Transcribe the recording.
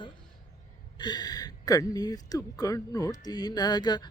ಕಣ್ಣೀರು ತುಂಬ್ಕೊಂಡು ನೋಡ್ತೀನಾಗ.